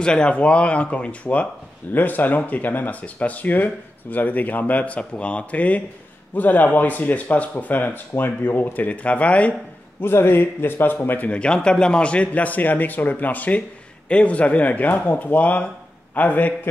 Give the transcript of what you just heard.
Vous allez avoir, encore une fois, le salon qui est quand même assez spacieux. Si vous avez des grands meubles, ça pourra entrer. Vous allez avoir ici l'espace pour faire un petit coin bureau télétravail. Vous avez l'espace pour mettre une grande table à manger, de la céramique sur le plancher et vous avez un grand comptoir avec